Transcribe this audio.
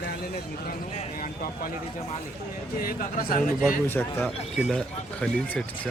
आलेले आहेत मित्रांनो आणि टॉप क्वालिटीचे माल आहे. मित्रांनो, बघू शकता किला खलील सेटच्या.